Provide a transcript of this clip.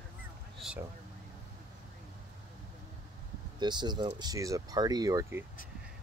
So this is she's a party Yorkie.